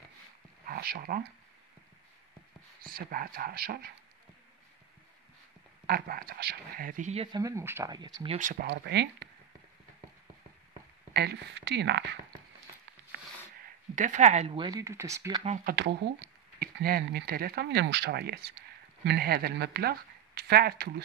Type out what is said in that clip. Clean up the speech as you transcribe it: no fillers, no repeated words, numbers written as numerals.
10، 17، 14. هذه هي ثمن المشتريات، 147,000 دينار. دفع الوالد تسبيقا قدره 2 من 3 من المشتريات. من هذا المبلغ دفع ثلث.